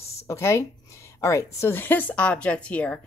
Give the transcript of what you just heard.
Okay? All right, so this object here.